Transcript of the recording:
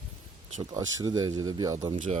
Çok aşırı derecede bir adamcı.